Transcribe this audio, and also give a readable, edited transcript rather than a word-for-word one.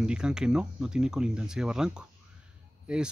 Indican que no tiene colindancia de barranco. Es